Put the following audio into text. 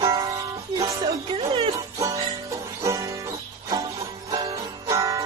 You're so good.